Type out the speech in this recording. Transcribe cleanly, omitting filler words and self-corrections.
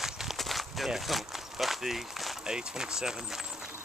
Yeah, that's the A27.